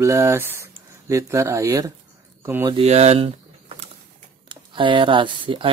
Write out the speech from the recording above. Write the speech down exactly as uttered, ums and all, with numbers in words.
belas liter air, kemudian aerasi.